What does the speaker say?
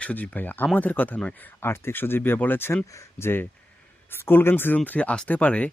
সজীব ভাইয়া, আমাদের কথা নয়, আর্থিক সজীব ভাইয়া বলেছেন যে school gang season 3 আসতে পারে।